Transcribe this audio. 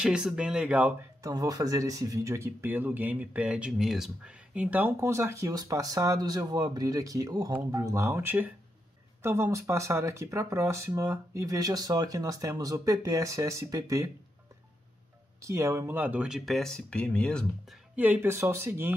Achei isso bem legal, então vou fazer esse vídeo aqui pelo Gamepad mesmo. Então, com os arquivos passados, eu vou abrir aqui o Homebrew Launcher. Então vamos passar aqui para a próxima e veja só que nós temos o PPSSPP, que é o emulador de PSP mesmo. E aí, pessoal, seguinte.